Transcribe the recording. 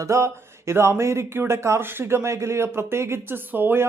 ഇത് അമേരിക്കയുടെ കാർഷിക മേഖലയെ, പ്രത്യേകിച്ച് സോയ